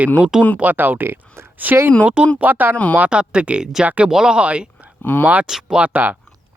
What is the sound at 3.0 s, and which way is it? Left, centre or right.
Speech, centre.